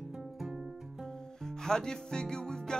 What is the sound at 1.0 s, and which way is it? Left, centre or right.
Music, centre.